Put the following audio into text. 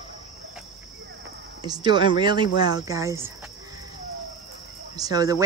It's doing really well, guys. So the